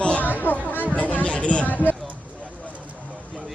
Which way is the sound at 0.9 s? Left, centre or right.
Left.